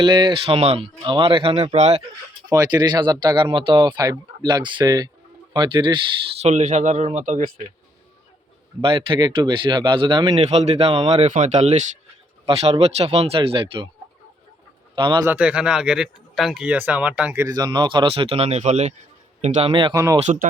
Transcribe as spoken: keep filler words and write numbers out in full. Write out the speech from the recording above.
সমান আমার এখানে প্রায় পঁয়ত্রিশ হাজার টাকার মতো ফাইভ লাগছে, পঁয়ত্রিশ চল্লিশ হাজারের মতো গেছে, বা এর থেকে একটু বেশি হবে। আর যদি আমি নিফল দিতাম আমার এই পঁয়তাল্লিশ বা সর্বোচ্চ পঞ্চাশ যাইতো। তো আমার যাতে এখানে আগেরই টাঙ্কি আছে, আমার টাঙ্কির জন্য খরচ হইতো না নিফলে, কিন্তু আমি এখনও ওষুধ।